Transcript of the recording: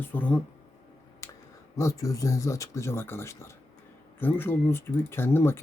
Sorunu nasıl çözeceğinizi açıklayacağım arkadaşlar. Görmüş olduğunuz gibi kendi makinem.